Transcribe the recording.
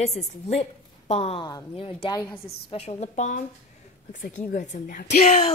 This is lip balm. You know, Daddy has this special lip balm. Looks like you got some now too.